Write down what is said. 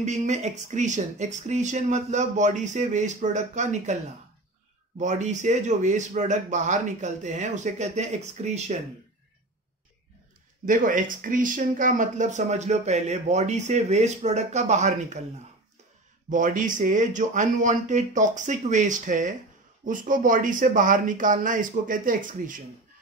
Being में excretion, excretion मतलब body से वेस्ट प्रोडक्ट का निकलना। बॉडी से जो वेस्ट प्रोडक्ट बाहर निकलते हैं उसे कहते हैं एक्सक्रीशन। देखो एक्सक्रीशन का मतलब समझ लो पहले, बॉडी से वेस्ट प्रोडक्ट का बाहर निकलना। बॉडी से जो unwanted toxic waste है उसको बॉडी से बाहर निकालना, इसको कहते हैं एक्सक्रीशन।